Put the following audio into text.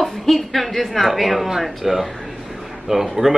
Feed them, just not feed them lunch. Yeah. So we're gonna.